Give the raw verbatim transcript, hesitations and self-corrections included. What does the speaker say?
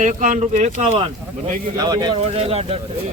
એકાવન રૂપિયા, એકાવન.